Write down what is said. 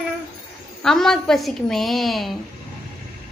அம்மாவுக்கு பசிக்குமே.